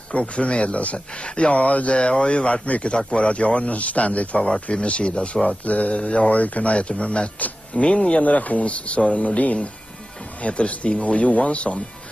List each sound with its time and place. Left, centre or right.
0.1 s speech: left
2.0 s speech: left
5.7 s speech: left